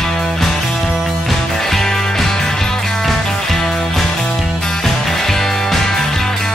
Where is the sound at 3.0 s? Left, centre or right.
Centre.